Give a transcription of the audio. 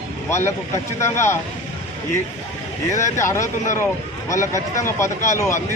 వాళ్లకు ఖచ్చితంగా ఏదైతే అర్హత ఉన్నారో వాళ్ళ ఖచ్చితంగా పథకాలు.